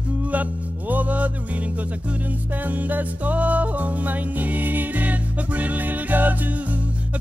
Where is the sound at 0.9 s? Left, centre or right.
Right.